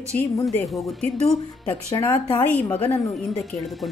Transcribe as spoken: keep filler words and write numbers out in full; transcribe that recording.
ಮುಂದೆ ಹೋಗುತ್ತಿದ್ದು, ತಕ್ಷಣ ತಾಯಿ ಮಗನನ್ನು ಹಿಂದಕ್ಕೆ ಎಳೆದುಕೊಂಡು.